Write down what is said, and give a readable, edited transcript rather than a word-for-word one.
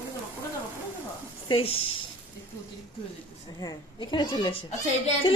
শেষ। একটু অতিরিক্ত হয়ে যেতেছে। হ্যাঁ, এখানে চলে এসে। আচ্ছা, এটা।